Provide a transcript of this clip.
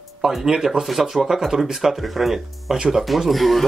А, нет, я просто взял чувака, который без каттера их роняет. А что, так можно было, да?